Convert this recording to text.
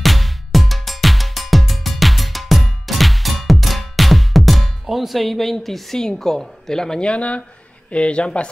11:25 de la mañana, ya han pasado.